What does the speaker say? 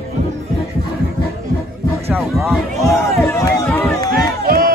Watch out, Rob.